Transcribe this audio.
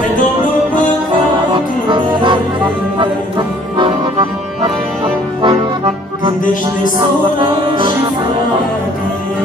Pe Domnul păcatul mele. Gândește, soră și frate.